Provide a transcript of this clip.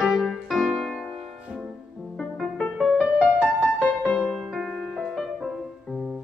(no speech)